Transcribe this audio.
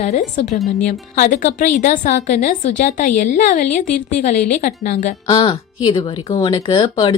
சுப்பிரமணியம். அதுக்கப்புறம் இதா சாக்குன்னு சுஜாதா எல்லா வேலையும் தீர்த்தி கலையிலே கட்டினாங்க. இது வரைக்கும் உனக்கு.